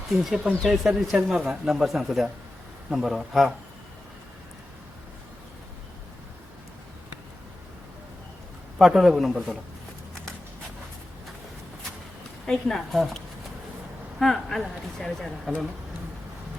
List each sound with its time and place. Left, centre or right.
0.1 s speech: centre
8.8 s speech: centre
12.5 s speech: centre